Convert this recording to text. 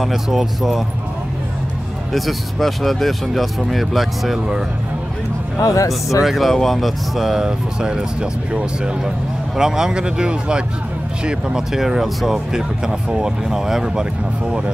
One is also, this is a special edition just for me, black silver. Oh, that's so the regular cool. One that's for sale is just pure silver. But I'm gonna do like cheaper material so people can afford, you know, everybody can afford it.